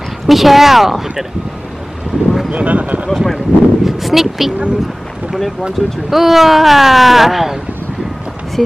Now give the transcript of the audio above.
Michelle. Look at it. Sneak peek. Open it, 1, 2, 3. Wah. Wow.